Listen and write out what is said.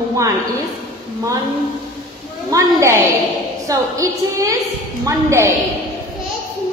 One is Monday. So it is Monday.